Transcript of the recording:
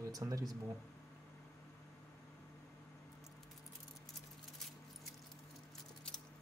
На резьбу.